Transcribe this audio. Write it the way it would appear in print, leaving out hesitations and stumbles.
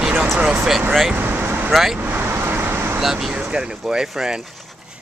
You don't throw a fit, right? Right? Love you. He's got a new boyfriend.